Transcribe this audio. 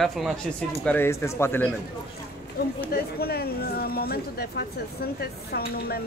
Află în acest sediu care este în spatele meu. Îmi puteți spune în momentul de față, sunteți sau nu membru?